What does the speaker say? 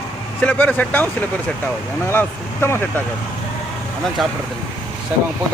சில பேர் செட் ஆகும், சில பேர் செட் ஆகாது. எனக்கெல்லாம் சுத்தமாக செட் ஆகாது. அதான் சாப்பிட்றது இல்லை. சரி, வாங்க போயிட்டு.